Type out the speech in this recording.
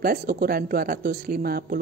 ukuran 250